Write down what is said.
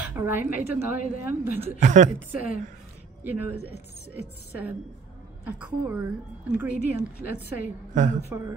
Or I might annoy them, but it's, you know, it's a core ingredient, let's say, you know, for